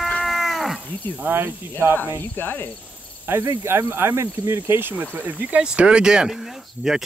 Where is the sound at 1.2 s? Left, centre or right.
Right.